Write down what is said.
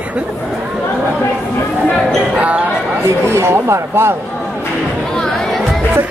Oh, I'm about to bother.